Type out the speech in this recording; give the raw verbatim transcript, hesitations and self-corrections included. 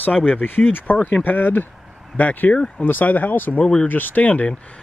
Side, we have a huge parking pad back here on the side of the house, and where we were just standing.